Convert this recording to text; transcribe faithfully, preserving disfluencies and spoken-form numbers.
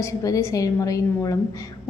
வாசிப்பது செயல்முறையின் மூலம்.